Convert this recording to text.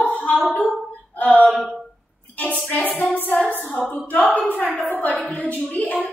How to express themselves, how to talk in front of a particular jury, and